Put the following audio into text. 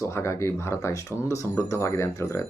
So ಹಾಗಾಗಿ ಭಾರತ ಇಷ್ಟೊಂದು ಸಮೃದ್ಧವಾಗಿದೆ ಅಂತ ಹೇಳಿದ್ರೆ.